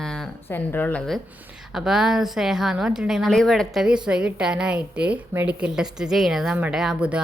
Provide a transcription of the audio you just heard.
Centre ഉള്ളത്. അപ്പോൾ സേഹ എന്ന് പറഞ്ഞിട്ടുണ്ടെങ്കിൽ നമ്മൾ ഇവിടുത്തെ വിസ കിട്ടാനായിട്ട് മെഡിക്കൽ ടെസ്റ്റ് ചെയ്യുന്നത് നമ്മുടെ.